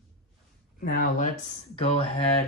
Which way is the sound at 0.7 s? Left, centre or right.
Left.